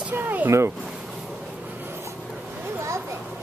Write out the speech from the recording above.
Try it. No. You love it.